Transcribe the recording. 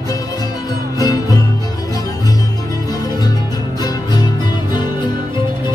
(no speech)